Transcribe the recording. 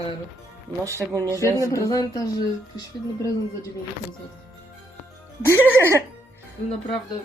No szczególnie, że Świetny prezent za 90 zł. No naprawdę.